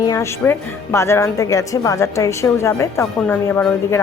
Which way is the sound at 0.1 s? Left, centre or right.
Centre.